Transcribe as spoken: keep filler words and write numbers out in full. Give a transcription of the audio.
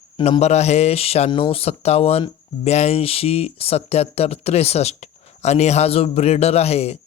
Number आहे शहाण्णव सत्तावन्न ब्याऐंशी सत्याहत्तर त्रेसष्ट. आणि हा जो ब्रीडर आहे.